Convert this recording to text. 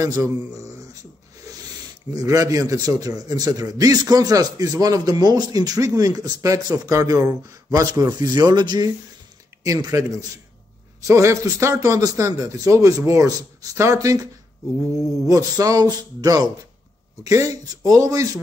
On gradient, etc., etc. This contrast is one of the most intriguing aspects of cardiovascular physiology in pregnancy. So I have to start to understand that. It's always worth starting what sows doubt. Okay? It's always